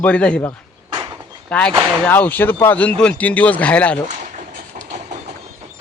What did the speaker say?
बरी झाली बघा. काय करायचं, औषध पाजून 2-3 दिवस घायला आलो.